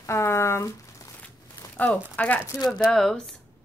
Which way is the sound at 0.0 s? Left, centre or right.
Left.